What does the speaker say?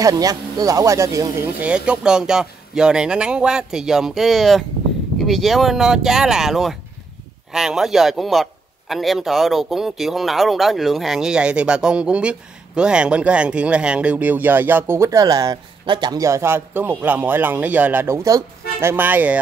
Hình nha, cứ gửi qua cho Thiện, Thiện sẽ chốt đơn cho. Giờ này nó nắng quá thì giờ cái video nó chá là luôn à. Hàng mới dời cũng mệt, anh em thợ đồ cũng chịu không nổi luôn đó. Lượng hàng như vậy thì bà con cũng biết, cửa hàng bên cửa hàng Thiện là hàng đều đều dời, do Covid đó là nó chậm dời thôi, cứ một là mọi lần nó dời là đủ thứ. Đây mai.